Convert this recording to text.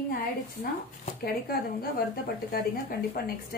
ஆயிடுச்சுன்னா கிடைக்காதவங்க வருத்தப்பட்டுக்காதீங்க, கண்டிப்பாக நெக்ஸ்ட்.